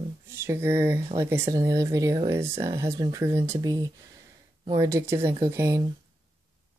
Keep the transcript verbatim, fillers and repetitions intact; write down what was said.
Sugar, like I said in the other video, is uh, has been proven to be more addictive than cocaine.